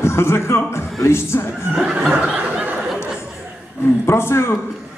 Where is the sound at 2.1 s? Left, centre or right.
Right.